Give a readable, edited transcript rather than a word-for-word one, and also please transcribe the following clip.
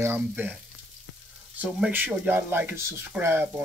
I'm back. So make sure y'all like and subscribe on.